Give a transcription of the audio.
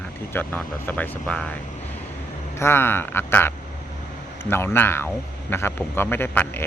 ที่จอดนอนแบบสบายๆ ถ้าอากาศ หนาวๆนะครับ ผมก็ไม่ได้ปั่นแอ